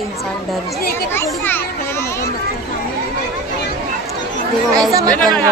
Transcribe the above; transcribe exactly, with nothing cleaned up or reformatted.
इंसान डर। देखो गाइस निकल।